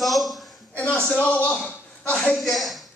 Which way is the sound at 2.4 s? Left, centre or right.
Centre.